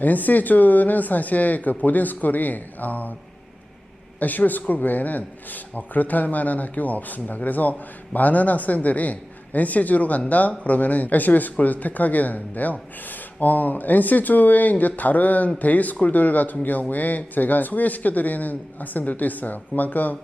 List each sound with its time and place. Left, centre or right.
0.0 s speech: left
4.2 s speech: left